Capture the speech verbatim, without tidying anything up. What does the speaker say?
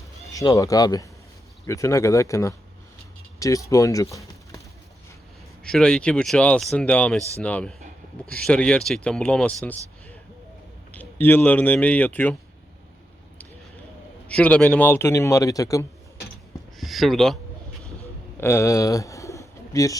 Şuna bak abi. Götüne kadar kına. Çift boncuk. Şurayı iki buçuğa alsın, devam etsin abi. Bu kuşları gerçekten bulamazsınız. Yılların emeği yatıyor. Şurada benim altunim var bir takım. Şurada. Ee, bir.